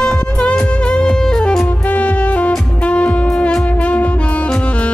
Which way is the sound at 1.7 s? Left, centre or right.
Left.